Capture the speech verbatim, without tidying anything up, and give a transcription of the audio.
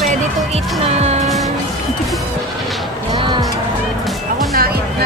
Ready to eat na. Yan. Ako na eat na.